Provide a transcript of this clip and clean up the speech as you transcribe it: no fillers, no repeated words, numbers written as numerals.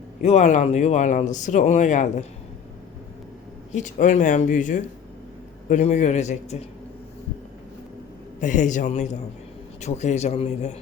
Yuvarlandı yuvarlandı, sıra ona geldi. Hiç ölmeyen büyücü ölümü görecekti. Ve heyecanlıydı abi. Çok heyecanlıydı.